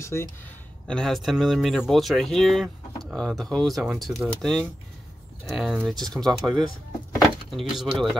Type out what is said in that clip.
And it has 10 millimeter bolts right here, the hose that went to the thing, and it just comes off like this, and you can just wiggle it.